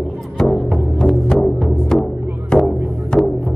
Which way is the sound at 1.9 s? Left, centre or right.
Centre.